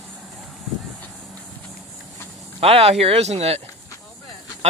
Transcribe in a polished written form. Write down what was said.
Hot out here, isn't it? A little bit.